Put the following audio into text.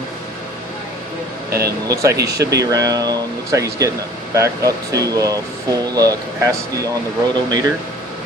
And it looks like he should be around, looks like he's getting back up to full capacity on the rotometer.